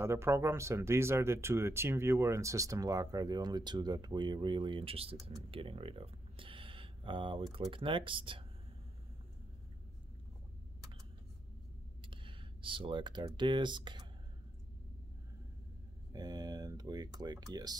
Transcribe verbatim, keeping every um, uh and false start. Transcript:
Other programs, and these are the two, the TeamViewer and SystemLock are the only two that we're really interested in getting rid of. Uh, we click next, select our disk, and we click yes.